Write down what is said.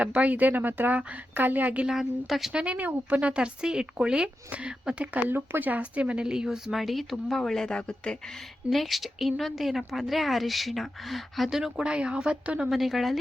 ಡಬ್ಬ ಇದೆ ನಮ್ಮ ಹತ್ರ, ಖಾಲಿ ಆಗಿಲ್ಲ ಅಂದ ತಕ್ಷಣವೇ ನೀವು ಉಪ್ಪನ್ನು ತರಿಸಿ ಇಟ್ಕೊಳ್ಳಿ. ಮತ್ತು ಕಲ್ಲುಪ್ಪು ಜಾಸ್ತಿ ಮನೇಲಿ ಯೂಸ್ ಮಾಡಿ, ತುಂಬ ಒಳ್ಳೆಯದಾಗುತ್ತೆ. ನೆಕ್ಸ್ಟ್ ಇನ್ನೊಂದೇನಪ್ಪ ಅಂದರೆ ಅರಿಶಿಣ. ಅದನ್ನು ಕೂಡ ಯಾವತ್ತೂ ನಮ್ಮ ಮನೆಗಳಲ್ಲಿ.